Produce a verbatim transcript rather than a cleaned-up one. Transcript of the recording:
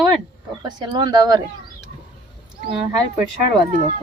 હોય ને તો પછી લોંદા વરે, હારી પેટ સાડવા દેવા.